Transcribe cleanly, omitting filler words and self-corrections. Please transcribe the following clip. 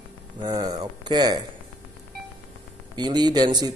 Nah, oke. Pilih density.